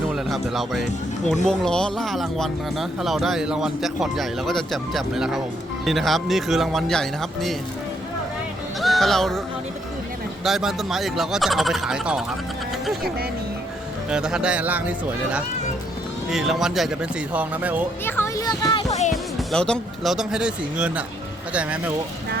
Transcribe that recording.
นู่นเลยนะครับ เดี๋ยวเราไปหมุนวงล้อล่ารางวัลกันนะ ถ้าเราได้รางวัลแจ็คพอตใหญ่เราก็จะแจ่มๆเลยนะครับผมนี่นะครับ นี่คือรางวัลใหญ่นะครับนี่ ถ้าเรา เอานี้ไปคืนได้ไหม ได้บ้านต้นไม้อีกเราก็จะเอาไปขายต่อครับ อยากได้อันนี้ เออแต่ถ้าได้อันล่างนี่สวยเลยนะ นี่รางวัลใหญ่จะเป็นสีทองนะแม่โอ๊ นี่เขาให้เลือกได้พ่อเอ็ม เราต้องให้ได้สีเงินอ่ะเข้าใจไหมแม่โอ๊ ได้